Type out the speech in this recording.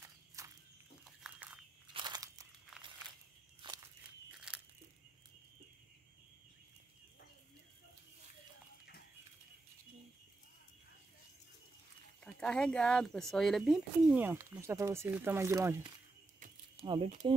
Tá carregado, pessoal. Ele é bem pequenininho, ó. Vou mostrar pra vocês o tamanho de longe. Ó, bem pequenininho.